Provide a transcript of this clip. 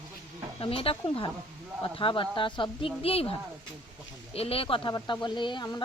তা মেয়েটা খুব ভালো, কথাবার্তা সব দিক দিয়েই ভালো। এলে কথাবার্তা বলে আমরা।